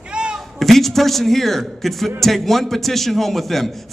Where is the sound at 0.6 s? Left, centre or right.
Centre.